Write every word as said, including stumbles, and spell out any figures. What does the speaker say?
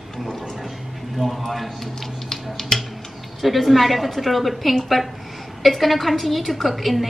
So it doesn't matter if it's a little bit pink, but it's gonna continue to cook in there.